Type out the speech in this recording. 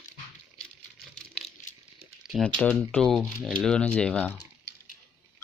Cho nó trơn tru để lưa nó dễ vào.